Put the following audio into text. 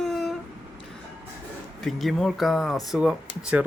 പിങ്കിമോൾക്ക് ആ അസുഖം.